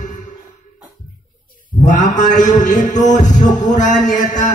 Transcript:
Wa ama itu syukuran nyata.